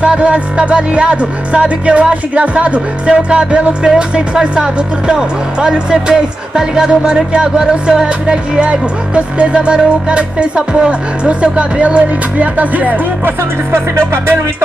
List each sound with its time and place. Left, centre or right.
0.0 s speech: right